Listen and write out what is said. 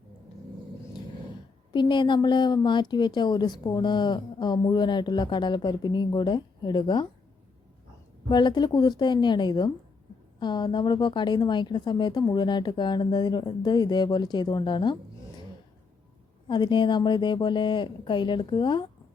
പിന്നെ നമ്മൾ മാറ്റി വെച്ച ഒരു സ്പൂണ് മുഴുവനായിട്ടുള്ള കടലപ്പരിപ്പിനെയും കൂടെ ഇടുക. വെള്ളത്തിൽ കുതിർത്ത് തന്നെയാണ് ഇതും. നമ്മളിപ്പോൾ കടയിൽ നിന്ന് വാങ്ങിക്കുന്ന സമയത്ത് മുഴുവനായിട്ട് കാണുന്നതിന് ഇത് ഇതേപോലെ ചെയ്തുകൊണ്ടാണ്. അതിനെ നമ്മൾ ഇതേപോലെ കയ്യിലെടുക്കുക.